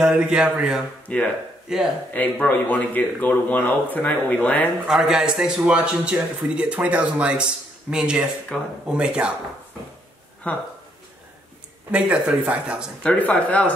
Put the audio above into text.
DiCaprio. Yeah. Yeah. Hey, bro, you want to go to 1 Oak tonight when we land? All right, guys, thanks for watching. Jeff, if we did get 20,000 likes, me and Jeff will make out. Huh. Make that 35,000. 35,000?